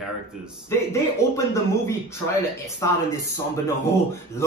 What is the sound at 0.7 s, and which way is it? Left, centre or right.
Speech, centre.